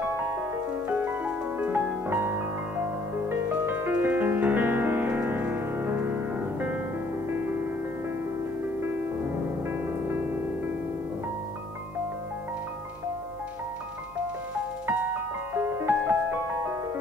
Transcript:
(no speech)